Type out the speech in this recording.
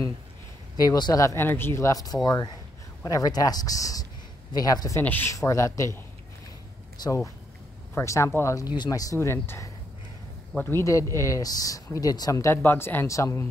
They will still have energy left for whatever tasks they have to finish for that day. So, for example, I'll use my student. What we did is we did some dead bugs and some